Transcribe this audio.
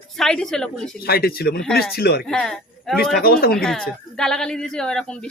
সাইডে ছিল পুলিশ। সাইডে ছিল, মানে পুলিশ ছিল আর কি। হ্যাঁ। পুলিশ থাকা অবস্থায় হুমকি দিচ্ছে। গালাগালি দিয়েছে ওরকম।